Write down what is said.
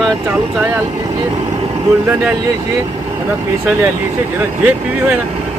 ચાલુ ચાય આલીએ છીએ, ગોલ્ડન આલીએ છીએ અને સ્પેશિયલ આલીએ છીએ. જેને જે પીવી હોય ને.